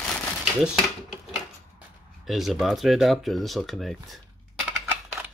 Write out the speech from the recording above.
This is a battery adapter. This will connect.